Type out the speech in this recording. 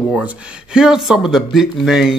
Awards. Here are some of the big names.